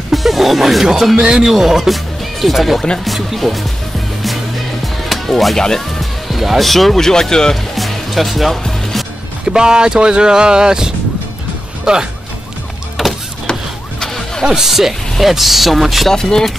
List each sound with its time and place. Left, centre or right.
0.1 s music: centre
0.8 s speech: centre
4.8 s music: centre
6.7 s speech: centre
7.7 s music: centre
9.5 s speech: centre
13.0 s a sound: centre
13.5 s vehicle: centre
14.4 s speech: centre
14.7 s speech: centre
16.1 s speech: centre